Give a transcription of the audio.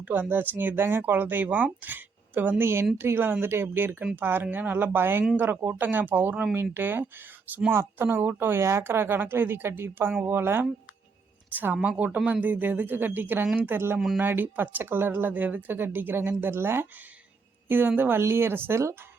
வந்தாச்சுங்க. இதுதாங்க குலதெய்வம். இப்போ வந்து என்ட்ரியில் வந்துட்டு எப்படி இருக்குன்னு பாருங்கள். நல்லா பயங்கர கூட்டங்க பௌர்ணமின்ட்டு. சும்மா அத்தனை கூட்டம், ஏக்கரா கணக்கில் இது கட்டியிருப்பாங்க போல். செம்ம கூட்டமாக இருந்து. இது எதுக்கு கட்டிக்கிறாங்கன்னு தெரில. முன்னாடி பச்சை கலரில் அது எதுக்கு கட்டிக்கிறாங்கன்னு தெரில. இது வந்து வள்ளியரசல்.